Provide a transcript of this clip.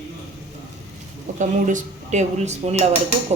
ఒక 3 టేబుల్ స్పూన్ల వరకు.